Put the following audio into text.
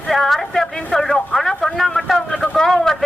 அரசு அப்படின்னு சொல்றோம். ஆனா சொன்னா மட்டும் அவங்களுக்கு கோவம் வருது.